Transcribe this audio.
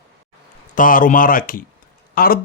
താറുമാറാക്കി.